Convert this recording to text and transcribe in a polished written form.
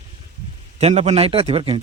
त्यांना पण नाईट राहते बरं का.